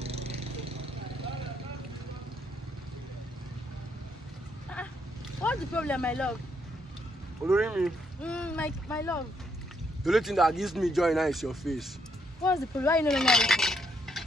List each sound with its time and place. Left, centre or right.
0.0 s vehicle: centre
5.4 s speech: centre
7.4 s speech: centre